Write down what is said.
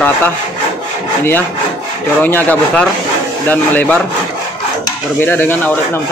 Rata ini ya, corongnya agak besar dan melebar, berbeda dengan Audax 61.